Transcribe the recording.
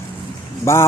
Ba.